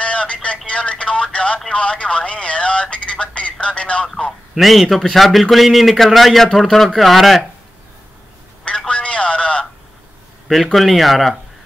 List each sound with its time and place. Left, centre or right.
0.0 s telephone: left
1.7 s speech: left
4.6 s a man's voice: centre
8.6 s telephone: left
10.5 s a man's voice: centre